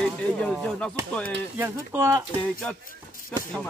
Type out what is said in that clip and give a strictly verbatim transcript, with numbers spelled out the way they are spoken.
Giờ giờ nó xuất tôi giờ xuất tôi thì cái cái.